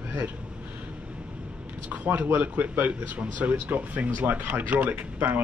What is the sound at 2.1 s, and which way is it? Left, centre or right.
Speech, right.